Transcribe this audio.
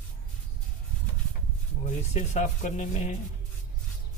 और इसे साफ करने में।